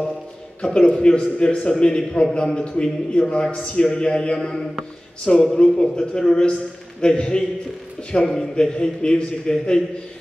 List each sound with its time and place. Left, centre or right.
0.6 s a man's voice: left